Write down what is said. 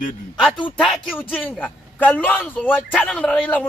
Hatutaki ujinga. Kalonzo, wachana na Raila.